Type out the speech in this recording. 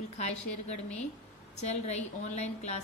खाई शेरगढ़ में चल रही ऑनलाइन क्लास।